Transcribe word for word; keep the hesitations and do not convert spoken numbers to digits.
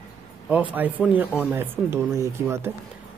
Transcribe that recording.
Of iPhone या on iPhone, दोनों एक ही बात है।